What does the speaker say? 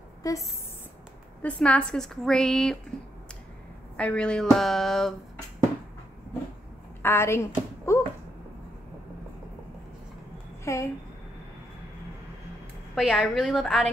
This mask is great. I really love adding, ooh, hey. But yeah, I really love adding